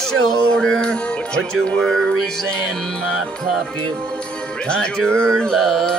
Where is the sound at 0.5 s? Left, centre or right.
Centre.